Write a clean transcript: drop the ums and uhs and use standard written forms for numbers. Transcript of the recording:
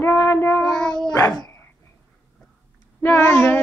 La la. La la.